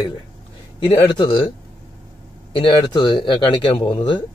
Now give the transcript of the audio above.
ഇനി അടുത്തത് ഞാൻ കാണിക്കാൻ പോകുന്നത്.